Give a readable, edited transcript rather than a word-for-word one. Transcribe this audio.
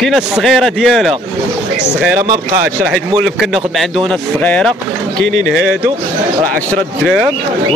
كاينه الصغيرة ديالها، الصغيرة ما بقاتش، راه حيت مولف كناخذ من عنده هنا الصغيرة. كاينين هادو راه 10 دراهم.